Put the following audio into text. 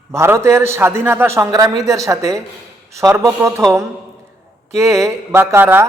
ভারতের স্বাধীনতা সংগ্রামীদের সাথে সর্বপ্রথম কে বা কারা?